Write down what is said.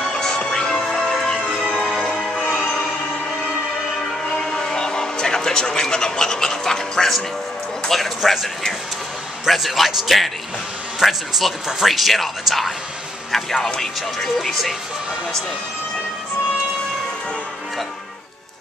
Spring fucking Lee. Oh, take a picture of me with the motherfucking president. Look at this president here. President likes candy. President's looking for free shit all the time. Happy Halloween, children. Be safe. Have a nice day. Cut it.